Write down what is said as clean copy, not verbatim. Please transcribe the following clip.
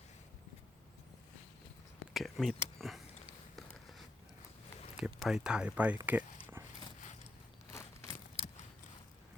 แกะมีด เก็บไปถ่ายไปแกะ